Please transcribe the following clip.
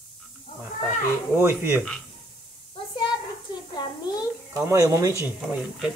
Marcar aqui. Oi, filha. Você abre aqui pra mim? Calma aí, um momentinho. Calma aí.